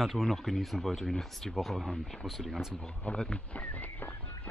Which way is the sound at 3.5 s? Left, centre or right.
Left.